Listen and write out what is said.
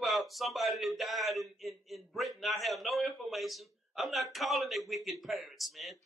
About somebody that died in Britain. I have no information. I'm not calling they wicked parents, man.